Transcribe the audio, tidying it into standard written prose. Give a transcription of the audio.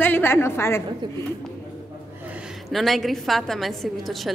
Quelli vanno a fare. Non è griffata, ma in seguito c'è.